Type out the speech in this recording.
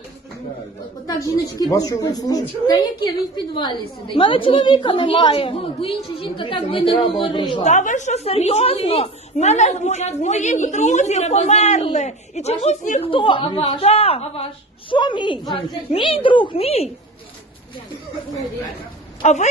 Отак жіночки. Ваш чоловік служить? Та яке, він в підвалі сидить. У мене чоловіка немає. Бо інша жінка так би не говорила. Та ви що, серйозно? Мене моїх друзів померли. І чомусь ніхто. А ваш? Так. А ваш? Що мій? Мій друг, мій. А ви